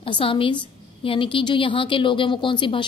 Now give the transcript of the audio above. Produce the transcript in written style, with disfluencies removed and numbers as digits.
Assamese, यानी कि जो यहाँ के लोग हैं वो कौन सी भाषा